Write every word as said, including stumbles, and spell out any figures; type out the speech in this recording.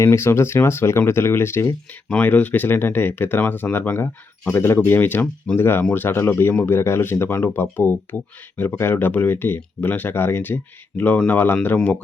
నేను మీ Somsetti Srinivas, welcome to Telugu village T V. మామ, ఈరోజు స్పెషల్ ఏంటంటే పెత్తరమాస సందర్భంగా మా పెద్దలకు బియ్యం ఇచ్చినాం. ముందుగా మూడు చాటల్లో బియ్యము, బీరకాయలు, చింతపండు, పప్పు, ఉప్పు, మిరపకాయలు, డబ్బులు పెట్టి బెల్లం శాఖ ఆరగించి ఇంట్లో ఉన్న వాళ్ళందరూ మొక్కు.